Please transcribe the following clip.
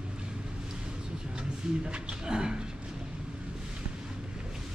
Sida.